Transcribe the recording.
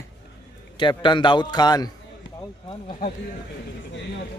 Captain Dawood Khan.